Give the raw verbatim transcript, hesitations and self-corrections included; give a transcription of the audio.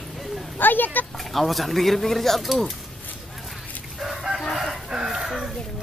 Oh iya tuh. Awas jangan pinggir-pinggir jatuh. Pinggir-pinggir.